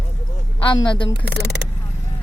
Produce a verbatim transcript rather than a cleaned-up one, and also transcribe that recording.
Anladım kızım.